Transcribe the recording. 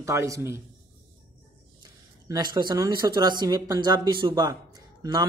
में। Next question, 1984 में पंजाबी सूबा नाम।